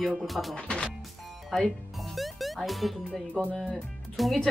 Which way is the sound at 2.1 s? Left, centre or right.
Centre.